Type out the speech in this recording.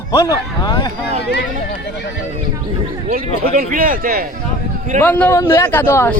হলো। বঙ্গবন্ধু একাদশ।